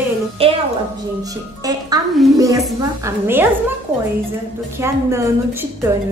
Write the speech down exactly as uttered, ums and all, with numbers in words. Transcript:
Ela, gente, é a mesma, a mesma coisa do que a Nano Titânio.